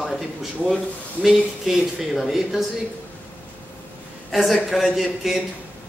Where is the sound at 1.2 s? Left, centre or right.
Centre.